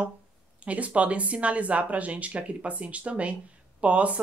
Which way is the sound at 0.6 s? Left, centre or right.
Right.